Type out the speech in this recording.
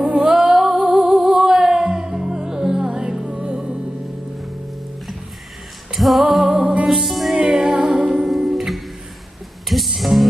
Oh, where will I go? Toss me out to sea.